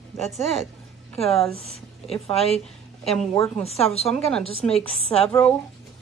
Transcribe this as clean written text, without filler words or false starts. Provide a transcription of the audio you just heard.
That's it. Because if I am working with several, so I'm gonna just make several.